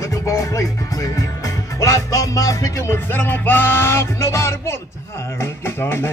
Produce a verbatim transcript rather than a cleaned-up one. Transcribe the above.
Looking for a place to play. Well, I thought my picking would set 'em on fire, but nobody wanted to hire a guitar man.